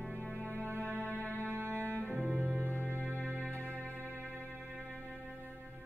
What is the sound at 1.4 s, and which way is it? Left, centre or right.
Music, right.